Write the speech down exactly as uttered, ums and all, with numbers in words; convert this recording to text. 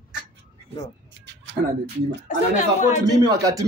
Bro. Ananipima. Sasa Ananisupport mimi wakati.